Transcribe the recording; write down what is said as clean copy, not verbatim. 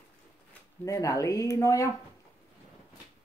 Nenäliinoja.